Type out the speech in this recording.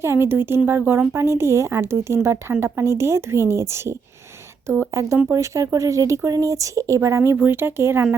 আমি 2-3 বার গরম পানি দিয়ে আর 2-3 বার ঠান্ডা পানি দিয়ে ধুয়ে নিয়েছি। তো একদম পরিষ্কার করে রেডি করে নিয়েছি। এবার আমি ভুঁড়িটাকে রান্না